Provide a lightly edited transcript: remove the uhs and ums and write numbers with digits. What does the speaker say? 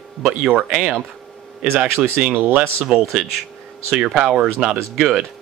But your amp is actually seeing less voltage, so your power is not as good.